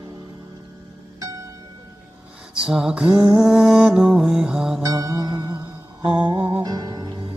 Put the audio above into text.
작은 오해 하나 없는.